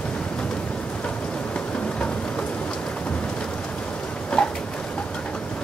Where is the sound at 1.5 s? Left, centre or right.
Left.